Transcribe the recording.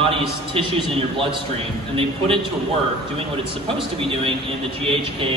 Body's tissues in your bloodstream, and they put it to work doing what it's supposed to be doing in the GHK